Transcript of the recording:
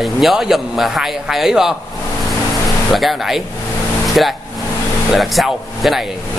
Nhớ dùm hai hai ý phải không? Là cái hồi nãy, cái đây là đặt sau, cái này.